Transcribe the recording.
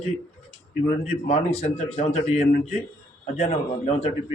ఇప్పుడు నుంచి morning 7:30 AM నుంచి మధ్యాహ్నం 11:30.